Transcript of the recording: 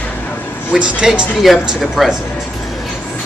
Which takes me up to the present.